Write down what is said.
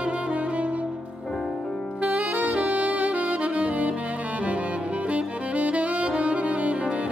(no speech)